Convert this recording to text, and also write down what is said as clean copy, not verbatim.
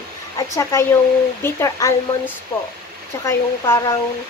At saka yung bitter almonds po. Tsaka yung parang